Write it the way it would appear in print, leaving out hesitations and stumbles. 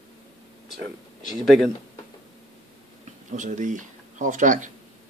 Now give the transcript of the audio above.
So she's a big one. Also the half track.